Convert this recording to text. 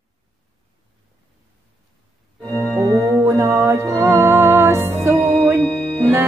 Ó, nagy asszony,